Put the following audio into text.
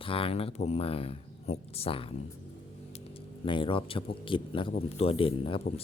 ทางนะครับผมมา 63 ในรอบเฉพาะกิจนะครับผมตัวเด่นนะครับผม